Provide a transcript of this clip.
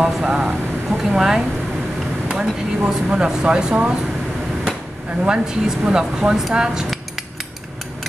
Of cooking wine, 1 tablespoon of soy sauce, and 1 teaspoon of cornstarch.